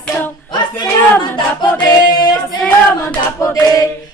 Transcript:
O Senhor manda poder, o Senhor manda poder.